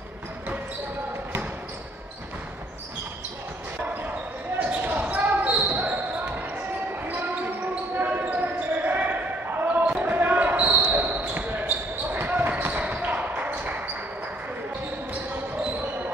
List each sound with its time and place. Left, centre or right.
4.6 s basketball bounce: right
7.1 s basketball bounce: right